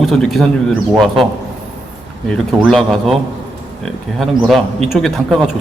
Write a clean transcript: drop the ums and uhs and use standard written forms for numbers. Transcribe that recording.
여기서 이제 기사님들을 모아서 이렇게 올라가서 이렇게 하는 거라 이쪽에 단가가.